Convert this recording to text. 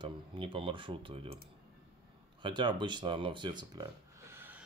Там не по маршруту идет. Хотя обычно оно все цепляет.